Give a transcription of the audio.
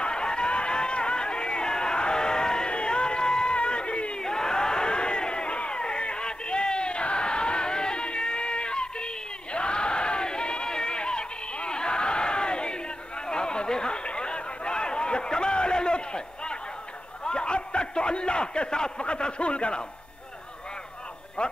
आपने देखा, ये कमाल लुत्फ है कि अब तक तो अल्लाह के साथ फकत रसूल का नाम। और।